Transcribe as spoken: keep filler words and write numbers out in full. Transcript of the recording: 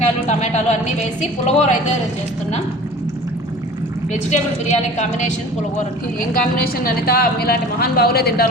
టమాటాలు అన్నీ వేసి పులగూర అయితే చేస్తున్నా. Vegetable biryani combination పులగూర. ఏం కాంబినేషన్ అనిత, మీలాంటి మహానుభావులే తింటారు.